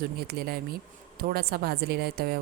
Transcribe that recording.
घेतलेला आहे मी, थोडासा भाजलेला आहे तव्यावर.